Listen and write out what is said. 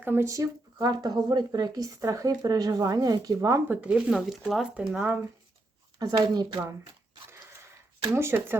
Мечів карта говорить про якісь страхи і переживання, які вам потрібно відкласти на задній план. Тому що це